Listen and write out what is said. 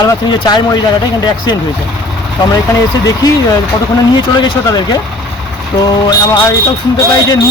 যে চায়ের মোড় এই জায়গাটা, এখানটা অ্যাক্সিডেন্ট হয়েছে। তো আমরা এখানে এসে দেখি কতক্ষণে নিয়ে চলে গেছিলো তাদেরকে। তো আমরা আর এটাও শুনতে পাই যে।